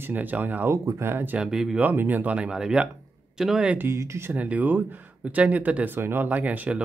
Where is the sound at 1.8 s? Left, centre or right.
Right; by 3.7 s centre.